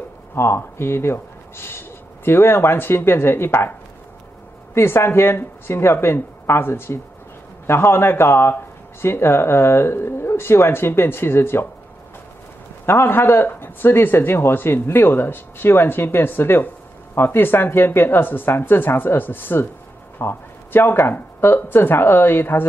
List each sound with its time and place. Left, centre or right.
0.3 s a man's voice: left
4.7 s speech: left
12.8 s a man's voice: left